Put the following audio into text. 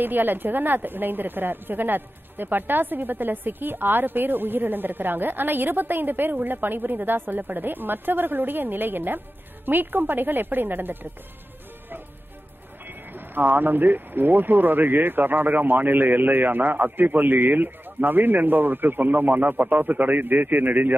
செய்தியாளர் ஜெகநாத் இணைந்திருக்கிறார். ஜெகநாத், இந்த பட்டாசு விபத்துல சிக்கி 6 பேர் உயிரிழந்திருக்கிறாங்க. ஆனா 25 பேர் உள்ள பணிபுரிந்ததா சொல்லப்படுது. மற்றவர்களுடைய நிலை என்ன? மீட்கும் பணிகள் எப்படி நடந்துட்டு இருக்கு? ஆனந்தி, ஓசூர் அருகே கர்நாடகா மாநில எல்லையான அத்திப்பள்ளியில் நவீன் என்பவருக்கு சொந்தமான பட்டாசு கடை தேசிய நெடுஞ்சாலை.